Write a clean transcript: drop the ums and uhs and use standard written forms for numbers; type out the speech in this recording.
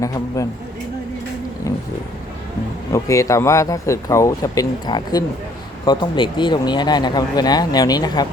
นะครับเพื่อน นี่คือ โอเคแต่ว่าถ้าเกิดเขาจะเป็นขาขึ้น เขาต้องเบรกที่ตรงนี้ให้ได้นะครับเพื่อนนะแนวนี้นะครับ